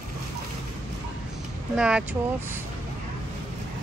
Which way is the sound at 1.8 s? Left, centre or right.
Centre.